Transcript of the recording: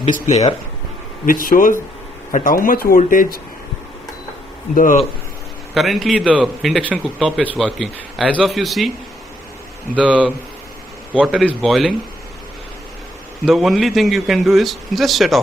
displayer which shows at how much voltage the currently the induction cooktop is working. As of you see, the water is boiling. The only thing you can do is just shut off.